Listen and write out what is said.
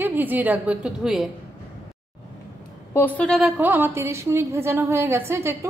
ভিজিয়ে রাখবো একটু ধুয়ে। পোস্তটা দেখো আমার 30 মিনিট ভেজানো হয়ে গেছে, এটা একটু।